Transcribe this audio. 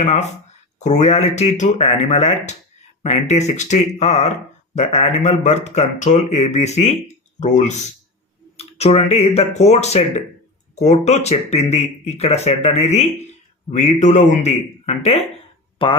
Of Cruelty to Animal Act 1960 or the Animal Birth Control ABC Rules. చూడండి, the court said, court చెప్పింది. ఇక్కడ said అనేది V2లో ఉంది, అంటే.